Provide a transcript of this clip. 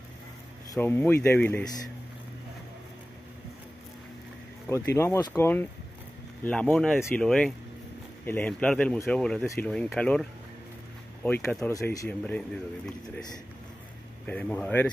Son muy débiles. Continuamos con la mona de Siloé, el ejemplar del Museo Popular de Siloé en calor, hoy 14 de diciembre de 2023. Veremos a ver.